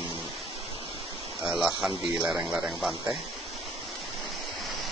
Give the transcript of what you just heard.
lahan di lereng-lereng pantai.